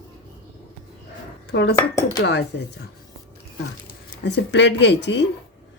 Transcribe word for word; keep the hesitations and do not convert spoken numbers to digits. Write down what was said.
थोडंसं तूप लावायचं याच्यावर. हां, अशी प्लेट घ्यायची.